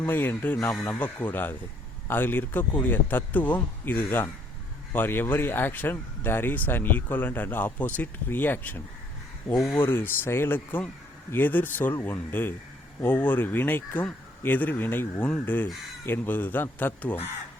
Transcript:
உண்மை என்று நாம் நம்பக்கூடாது. அதில் இருக்கக்கூடிய தத்துவம் இதுதான். For every action there is an equivalent and opposite reaction. ஒவ்வொரு செயலுக்கும் எதிர் சொல் உண்டு, ஒவ்வொரு வினைக்கும் எதிர்வினை உண்டு என்பதுதான் தத்துவம்.